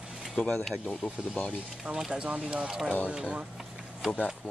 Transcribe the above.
Go by the head, don't go for the body. I want that zombie though, that's what I really want. Go back.